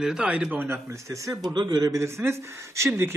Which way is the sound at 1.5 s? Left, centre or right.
Right.